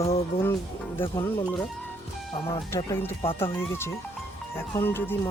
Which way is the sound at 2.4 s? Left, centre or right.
Centre.